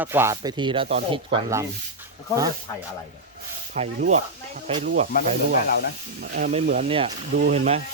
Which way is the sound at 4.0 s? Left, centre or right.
Right.